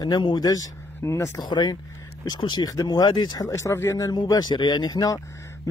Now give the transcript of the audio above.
نموذج للناس الآخرين باش كلشي يخدم، وهذه تحت الاشراف ديالنا المباشر. يعني حنا.